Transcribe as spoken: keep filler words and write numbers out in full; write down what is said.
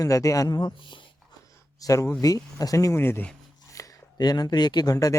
जाते आणि मग सर्व बी असं निघून येते. त्याच्यानंतर एक एक घंटा त्या.